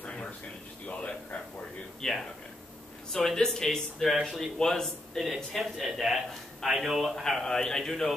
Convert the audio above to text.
Framework's going to just do all that crap for you. Yeah. Okay. So in this case, there actually was an attempt at that. I do know.